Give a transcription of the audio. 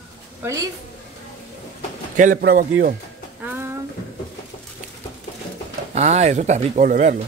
Olis. ¿Qué le pruebo aquí yo? Ah, eso está rico, de verlo.